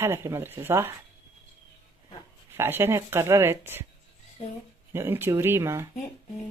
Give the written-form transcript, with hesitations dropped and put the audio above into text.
حالها في المدرسة، صح؟ فعشان هيك قررت شو؟ انه انت وريما.